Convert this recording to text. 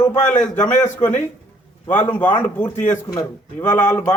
రూపాయలు జమ చేసుకొని వాళ్ళు బాండ్ పూర్తి చేసుకున్నారు. ఇవాళ వాళ్ళు.